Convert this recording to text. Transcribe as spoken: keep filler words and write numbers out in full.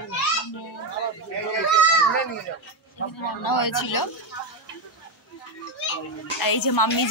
রান্না হয়েছিল। আর এই যে মাম্মি।